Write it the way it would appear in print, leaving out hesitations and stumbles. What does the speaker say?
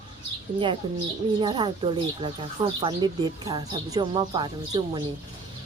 คุณยายเพิ่นมีแนวทางตัวเลขแล้วก็ความฝันเด็ดๆค่ะท่านผู้ชมมาฝากท่านผู้ชมมื้อนี้